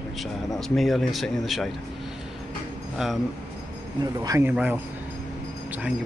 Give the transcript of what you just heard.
Which that was me earlier sitting in the shade. A little hanging rail to hang your